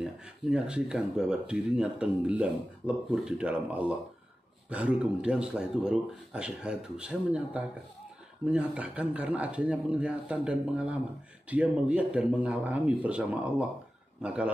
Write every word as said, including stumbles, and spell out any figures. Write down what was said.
Menyaksikan bahwa dirinya tenggelam, lebur di dalam Allah. Baru kemudian setelah itu baru asyhadu, saya menyatakan. Menyatakan karena adanya penglihatan dan pengalaman. Dia melihat dan mengalami bersama Allah. Maka